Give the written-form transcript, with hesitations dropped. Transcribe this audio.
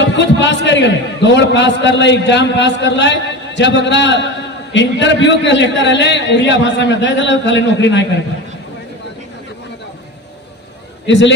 कुछ पास कर गेलै, दौड़ पास कर ले, एग्जाम पास कर ले, जब ओकरा इंटरव्यू के लेटर एलै उड़िया भाषा में दे देलै, कहले नौकरी नहीं कर पाए। इसलिए।